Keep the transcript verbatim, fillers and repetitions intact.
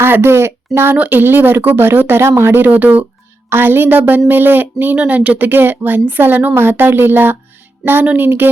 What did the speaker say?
ಅದೇ ನಾನು ಇಲ್ಲಿವರೆಗೂ ಬರೋ ಥರ ಮಾಡಿರೋದು. ಅಲ್ಲಿಂದ ಬಂದಮೇಲೆ ನೀನು ನನ್ನ ಜೊತೆಗೆ ಒಂದ್ಸಲನೂ ಮಾತಾಡಲಿಲ್ಲ. ನಾನು ನಿನಗೆ.